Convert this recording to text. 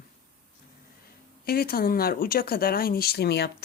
Evet hanımlar, uca kadar aynı işlemi yaptım.